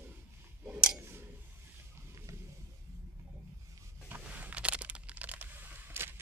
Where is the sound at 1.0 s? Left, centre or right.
Right.